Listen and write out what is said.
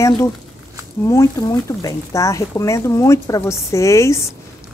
Muito, muito bem, tá? Recomendo muito pra vocês.